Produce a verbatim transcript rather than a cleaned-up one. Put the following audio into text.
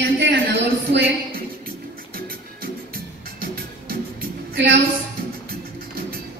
Estudiante ganador fue Klaus.